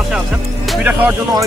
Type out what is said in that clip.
আছেন পিঠা খাওয়ার জন্য অনেক।